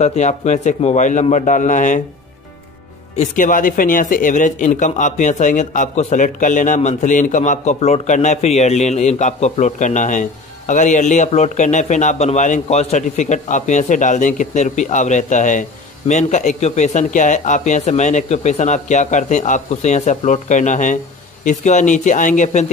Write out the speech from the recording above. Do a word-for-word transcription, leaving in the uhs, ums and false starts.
आपको यहाँ से एक मोबाइल नंबर डालना है। इसके बाद ही फिर यहाँ से एवरेज इनकम आप यहाँ से आएंगे तो आपको सेलेक्ट कर लेना है। मंथली इनकम आपको अपलोड करना है, फिर ईयरली इनकम आपको अपलोड करना है। अगर ईयरली अपलोड करना है फिर आप बनवा रहे हैं कॉस्ट सर्टिफिकेट, आप यहाँ से डाल दें कितने रुपये आप रहता है। मेन का ऑक्यूपेशन क्या है, आप यहाँ से मेन ऑक्यूपेशन आप क्या करते हैं आपको उसे यहाँ से अपलोड करना है। इसके बाद नीचे आएंगे फिर।